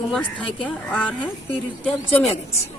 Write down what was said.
2 মাস থেকে আর পিরিতটা জমে গেছে।